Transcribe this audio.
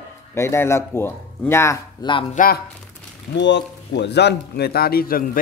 Cái này là của nhà làm ra, mua của dân, người ta đi rừng về.